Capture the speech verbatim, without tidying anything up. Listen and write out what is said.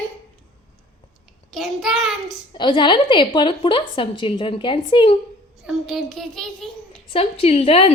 Can dance. अहो, झालं ना ते. परत पुढं. Some children can sing. Some can sing. Some children.